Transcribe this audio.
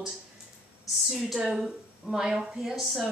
Pseudomyopia, so